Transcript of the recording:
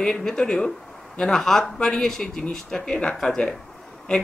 ভেতরেও যেন হাত বাড়িয়ে সেই জিনিসটাকে রাখা যায়।